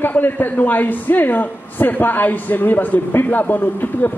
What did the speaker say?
K ap rele tèt nou Ayisyen an, se pa Ayisyen nou ye, paske Bib la ban nou tout repons.